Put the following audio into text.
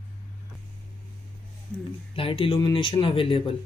Light illumination available.